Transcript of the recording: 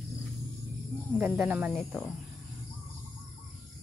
Ang ganda naman nito.